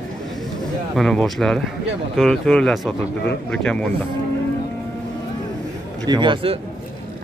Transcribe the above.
Mana boshlari. To'rtlar sotildi, bir kam 10dan. Egasi.